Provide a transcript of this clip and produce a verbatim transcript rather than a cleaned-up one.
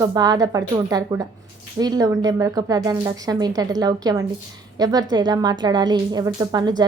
బాధపడుతూ ఉంటారు కూడా. వీరిలో ఉండే మరొక ప్రధాన లక్ష్యం ఏంటంటే లౌక్యం అండి. ఎవరితో ఎలా మాట్లాడాలి, ఎవరితో పనులు.